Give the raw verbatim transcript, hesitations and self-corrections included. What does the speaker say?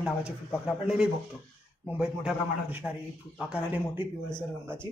नावाचे फुलपाखरं आपण नेहमी बघतो. मुंबईत मोठ्या प्रमाणात दिसणारी आकाराने मोठी पिवळसर रंगाची.